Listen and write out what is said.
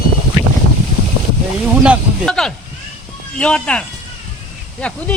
એવું ના કૂદે. લ્યો તાણ. એ કૂદી.